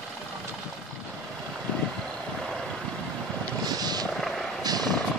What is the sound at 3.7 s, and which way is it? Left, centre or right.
Vehicle, right.